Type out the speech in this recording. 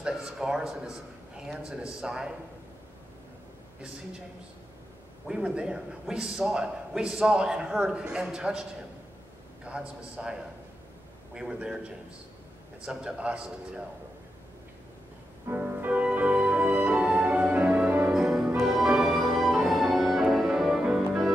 The scars in his hands and his side? You see, James, we were there. We saw it. We saw and heard and touched him. God's Messiah. We were there, James. It's up to us to tell.